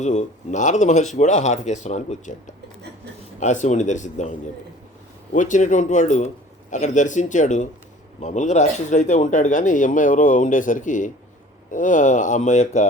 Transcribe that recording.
నారద మహర్షి కూడా హాటకేశ్వరానికి వచ్చాడట, ఆ శివుణ్ణి దర్శిద్దామని చెప్పి. వచ్చినటువంటి వాడు అక్కడ దర్శించాడు. మామూలుగా రాక్షసుడు అయితే ఉంటాడు, కానీ ఈ అమ్మాయి ఎవరో ఉండేసరికి ఆ అమ్మాయి యొక్క